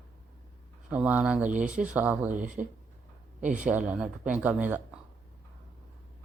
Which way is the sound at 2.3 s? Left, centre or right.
Right.